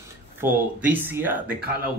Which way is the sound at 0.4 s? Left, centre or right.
Centre.